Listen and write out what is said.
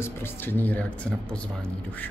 Bezprostřední reakce na pozvání do show.